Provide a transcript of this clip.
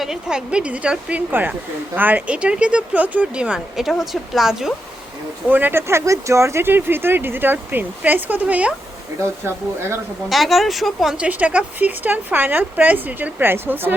থাকবে digital print করা। আর এটার কিন্তু প্রচুর ডিমান্ড। এটা হচ্ছে প্লাজো, ওড়নাটা থাকবে জর্জেটের ভিতরে digital print. Price কত ভাইয়া? এটা হচ্ছে আপু 1150। 1150 টাকা fixed and final price, retail price, wholesale.